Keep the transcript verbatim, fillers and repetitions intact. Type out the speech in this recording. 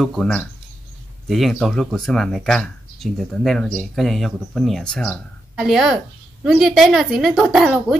Lúc của nè chỉ yên tàu lúc của sư mà mẹ ca chuyện từ tới đây nó chỉ cái nhà của tôi phân nhẹ sao. À liu luôn đi tới nó chỉ nên tôi ta là của.